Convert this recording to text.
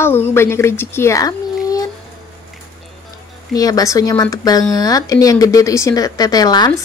Banyak rezeki ya, amin. Ini ya baksonya mantep banget. Ini yang gede tuh isinya tetelan.